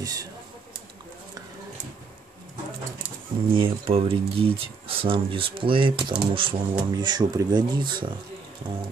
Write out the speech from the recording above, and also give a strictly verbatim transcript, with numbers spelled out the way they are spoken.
Не повредить сам дисплей, потому что он вам еще пригодится. Вот.